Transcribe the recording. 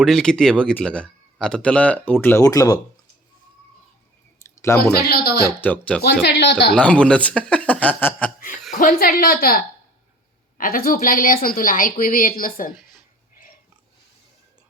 वडील किती आहे बघितलं का? आता त्याला उठलं उठलं बघ लांबूनच. चढलं होतं वर? चक चक चक चक कोण चढलं होतं? चक, लांबूनच. कोण चढलं होतं? आता झोप लागली असेल तुला, ऐकू बी येत नसल.